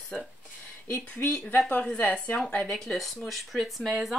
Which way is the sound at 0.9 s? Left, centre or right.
Left.